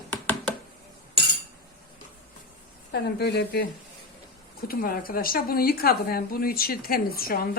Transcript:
Benim böyle bir kutum var arkadaşlar. Bunu yıkadım, yani bunun içi temiz şu anda.